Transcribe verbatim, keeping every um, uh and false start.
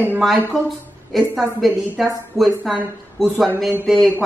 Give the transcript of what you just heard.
En Michaels estas velitas cuestan usualmente.